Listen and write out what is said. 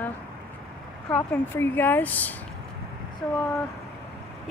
Crop him for you guys. So.